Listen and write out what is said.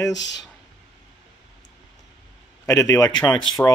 I did the electronics for